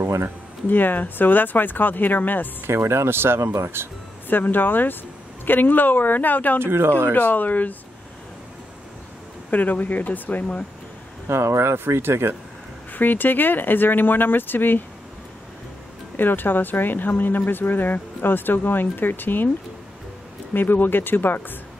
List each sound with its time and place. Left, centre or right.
0.7 s speech: left
2.6 s speech: right
4.3 s speech: left
6.6 s speech: right
7.1 s speech: left
9.5 s speech: left
11.2 s speech: right
12.9 s speech: left
16.2 s speech: left
20.5 s speech: left